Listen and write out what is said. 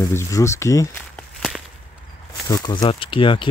Być brzuski. To kozaczki jakieś.